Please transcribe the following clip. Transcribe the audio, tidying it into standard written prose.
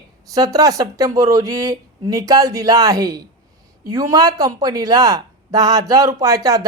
17 September रोजी निकाल दिला आहे. विमा कंपनीला 10,000 रुपयाच्या.